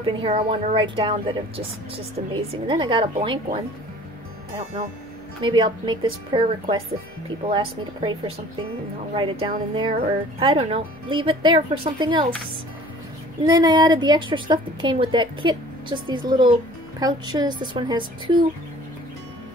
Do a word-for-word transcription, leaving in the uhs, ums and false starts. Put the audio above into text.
In here I want to write down that are just, just amazing. And then I got a blank one. I don't know. Maybe I'll make this prayer request if people ask me to pray for something, and I'll write it down in there, or I don't know, leave it there for something else. And then I added the extra stuff that came with that kit, just these little pouches. This one has two.